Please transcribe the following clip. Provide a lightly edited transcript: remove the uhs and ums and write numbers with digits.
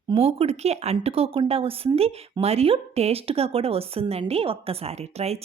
మూకుడికి అంటుకోకుండా వస్తుంది మరియు టేస్ట్గా కూడా వస్తుందండి. ఒక్కసారి ట్రై.